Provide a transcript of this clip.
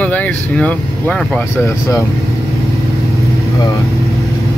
Things, you know, learning process. So.